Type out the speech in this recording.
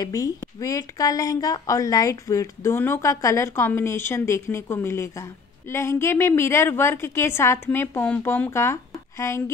Heavy weight का लहंगा और light weight दोनों का कलर कॉम्बिनेशन देखने को मिलेगा। लहंगे में मिरर वर्क के साथ में पोम पोम का हैंगिंग।